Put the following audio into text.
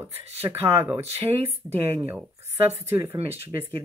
Chicago, Chase Daniel substituted for Mitch Trubisky.